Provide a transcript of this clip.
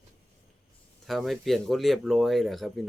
ถ้าไม่เปลี่ยนก็เรียบร้อยแหละครับพี่